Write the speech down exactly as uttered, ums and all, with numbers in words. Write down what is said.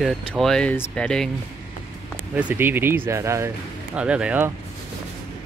Toys, bedding. Where's the D V Ds at? I, oh, there they are.